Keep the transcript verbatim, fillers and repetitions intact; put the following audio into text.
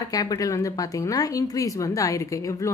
Capital வந்து பார்த்தீங்கன்னா increase வந்து ஆயிருக்கு. எவ்வளோ?